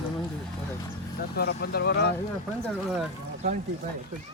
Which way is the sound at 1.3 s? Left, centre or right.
Left.